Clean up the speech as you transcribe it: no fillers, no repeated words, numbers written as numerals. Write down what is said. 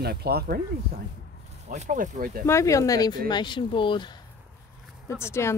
No plaque or anything saying. I probably have to read that. Maybe on that information board that's down.